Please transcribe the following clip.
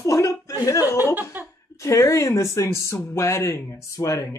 One up the hill, carrying this thing, sweating, sweating.